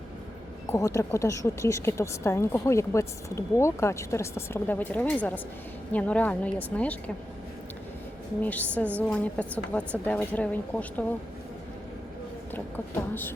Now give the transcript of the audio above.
Кого трикотажу трішки товстенького, якби це футболка 449 гривень зараз. Ні, ну реально є знижки. Міжсезоння 529 гривень коштував трикотаж.